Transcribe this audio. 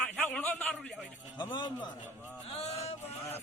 आशा होणो नारू ल्यावे। खमा।